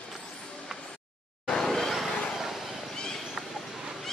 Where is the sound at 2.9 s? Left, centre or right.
Left.